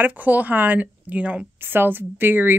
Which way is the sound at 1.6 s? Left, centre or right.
Right.